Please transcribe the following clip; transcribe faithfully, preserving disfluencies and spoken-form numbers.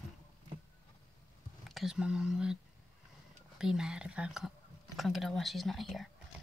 Because my mom would be mad if I crunk it up while she's not here.